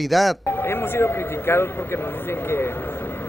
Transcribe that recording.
Hemos sido criticados porque nos dicen que